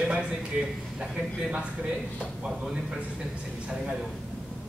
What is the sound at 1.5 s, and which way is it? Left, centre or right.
Speech, centre.